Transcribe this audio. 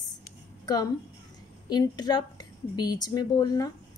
कम, interrupt बीच में बोलना।